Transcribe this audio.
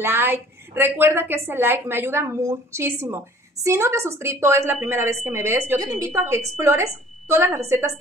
Like. Recuerda que ese like me ayuda muchísimo. Si no te has suscrito, es la primera vez que me ves, yo te invito a que explores todas las recetas.